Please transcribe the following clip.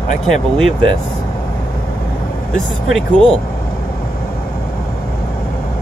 I can't believe this. This is pretty cool.